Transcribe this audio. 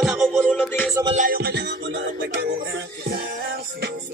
Ako puro lang tingin sa malayo, kailangan ko na magbago kasi.